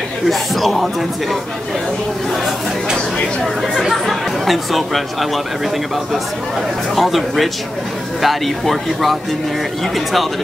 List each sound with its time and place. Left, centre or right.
0.2 s speech: centre
3.9 s speech: centre
7.0 s speech: centre